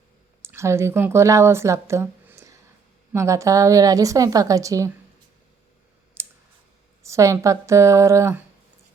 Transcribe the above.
हळदी कुंकू लावावंच लागतं. मग आता वेळ आली स्वयंपाकाची. स्वयंपाक तर.